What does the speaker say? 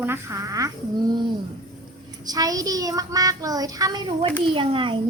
นะคะ นี่ ใช้ดีมากๆเลย ถ้าไม่รู้ว่าดียังไง